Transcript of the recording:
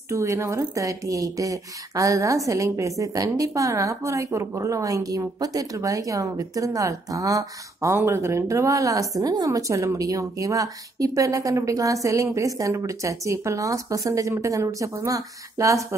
2 என்ன வரும்? 38. அதுதான் செல்லிங் ப்ரைஸு. கண்டிப்பாக 40 ரூபாய்க்கு ஒரு பொருளை வாங்கி 38 ரூபாய்க்கு அவங்க விற்றுருந்தால்தான் அவங்களுக்கு 2 ரூபா லாஸ்ன்னு நம்ம சொல்ல முடியும். ஓகேவா? இப்போ என்ன கண்டுபிடிக்கலாம்? செல்லிங் ப்ரைஸ் கண்டுபிடிச்சாச்சு. இப்போ லாஸ் பர்சன்டேஜ் மட்டும் கண்டுபிடிச்சா போதுமா? லாஸ்.